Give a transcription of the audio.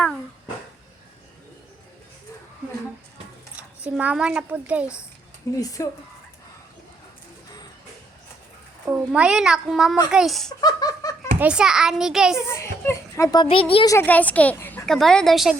Si mama na po, guys. Liso. Oh, mayo na akong mama, guys. Kaysa ani, guys. Nagpa-video siya, guys, kay kabalo daw siya.